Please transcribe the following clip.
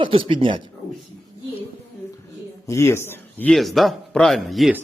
Хтось підняти? Есть, есть, да? Правильно, есть.